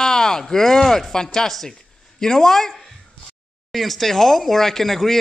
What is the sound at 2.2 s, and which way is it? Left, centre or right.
Speech, centre.